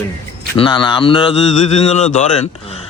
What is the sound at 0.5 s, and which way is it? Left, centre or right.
A man's voice, centre.